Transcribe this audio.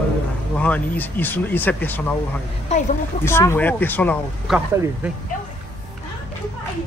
Lohane, isso é personal, Lohane. Pai, vamos pro carro. Isso não é personal. O carro tá ali, vem. Pai.